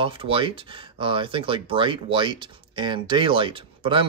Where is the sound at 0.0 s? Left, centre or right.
Centre.